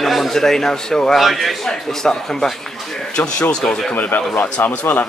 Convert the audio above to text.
On one today now, so they start to come back. John Shaw's goals are coming about the right time as well, haven't